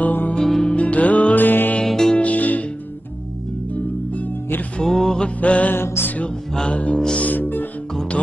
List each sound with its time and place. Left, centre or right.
0.0 s music: left
0.4 s music: centre
0.7 s music: left
1.9 s music: centre
2.1 s music: left
3.7 s music: left
4.8 s music: centre
5.2 s music: left
5.8 s music: left
6.7 s music: left
7.2 s music: left